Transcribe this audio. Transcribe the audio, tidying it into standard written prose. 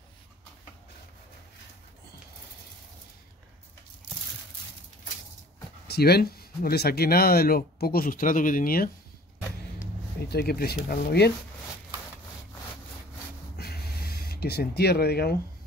Si ven, no le saqué nada de lo poco sustrato que tenía. Esto hay que presionarlo bien, que se entierre, digamos.